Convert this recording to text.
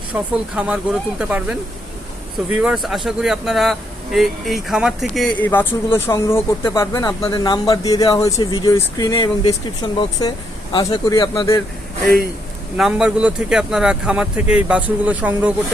সফল খামার গড়ে তুলতে পারবেন। সো ভিউয়ার্স, আশা করি আপনারা এই খামার থেকে এই বাছুরগুলো সংগ্রহ করতে পারবেন। আপনাদের নাম্বার দিয়ে দেওয়া হয়েছে ভিডিও স্ক্রিনে এবং ডেসক্রিপশন বক্সে। আশা করি আপনাদের এই নাম্বারগুলো থেকে আপনারা খামার থেকে এই বাছুরগুলো সংগ্রহ করতে।